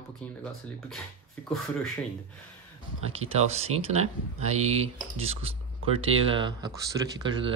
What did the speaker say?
Um pouquinho o negócio ali porque ficou frouxo ainda. Aqui tá o cinto, né? Aí cortei a costura aqui com a ajuda.